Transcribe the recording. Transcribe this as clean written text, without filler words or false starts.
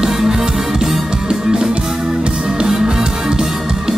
(no speech)